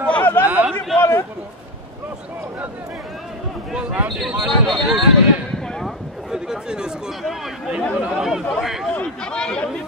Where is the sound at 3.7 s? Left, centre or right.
Centre.